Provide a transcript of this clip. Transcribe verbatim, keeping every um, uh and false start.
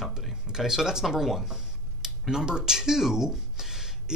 Company. Okay, so that's number one. Number two.